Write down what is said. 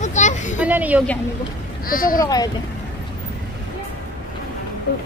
아니, 여기 아니고. 저쪽으로 가야 돼.